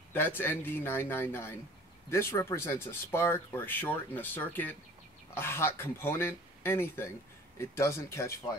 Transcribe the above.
That's ND999. This represents a spark or a short in a circuit, a hot component, anything. It doesn't catch fire.